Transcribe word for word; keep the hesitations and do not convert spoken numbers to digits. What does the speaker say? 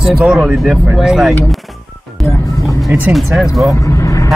It's totally different. It's like, it's intense, bro.